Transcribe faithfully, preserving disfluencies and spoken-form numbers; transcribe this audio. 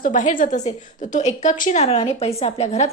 तो बाहेर जात असेल तर तो एकाक्षी नारळाने पैसा आपल्या घरात.